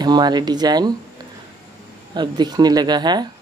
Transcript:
हमारे डिजाइन अब दिखने लगा है।